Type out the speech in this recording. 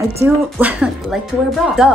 I do like to wear a bra. So